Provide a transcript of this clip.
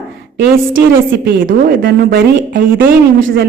Tasty recipe ಇದು. ಇದನ್ನು ಬರೀ 5 ನಿಮಿಷದಲ್ಲಿ.